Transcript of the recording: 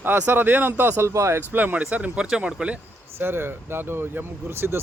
Sir, ಅದೇನಂತ ಸ್ವಲ್ಪ explain ಮಾಡಿ ಸರ್, ನಿಮ್ಮ ಪರಿಚಯ ಮಾಡ್ಕೊಳ್ಳಿ. ಸರ್, ನಾನು ಎಂ ಗುರುಸಿದ್ದ.